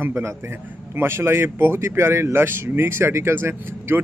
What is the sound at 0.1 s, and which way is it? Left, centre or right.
A man's voice, right.